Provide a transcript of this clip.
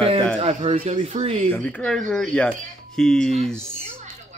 Fans, I've heard it's gonna be free. Gonna be crazy. Yeah, he's.